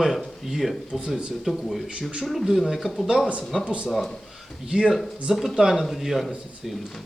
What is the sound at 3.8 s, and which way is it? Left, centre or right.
Speech, centre.